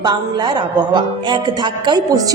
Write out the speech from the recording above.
বাংলার আবহাওয়া। এক ধাক্কায় পশ্চিম।